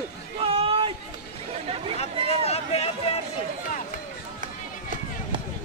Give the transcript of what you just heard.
Api, api, api, api.